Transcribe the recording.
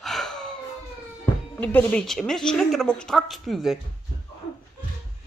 Ik bin ein bietje misselik en dan mót ik straks spuge.